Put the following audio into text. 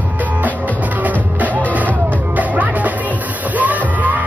Rock the beat.